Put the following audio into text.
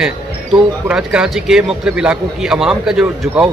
तो कराची के मुख्तलिफ इलाकों की आवाम का जो झुकाव।